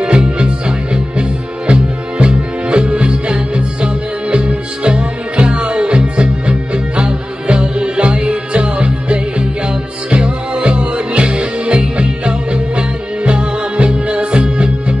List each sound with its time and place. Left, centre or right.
0.0 s music: right